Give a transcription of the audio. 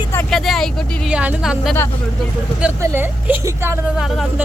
തക്കത ആയിക്കൊണ്ടിരിക്കുകയാണ് നന്ദന. നിർത്തല് ഈ കാണുന്നതാണ് നന്ദന.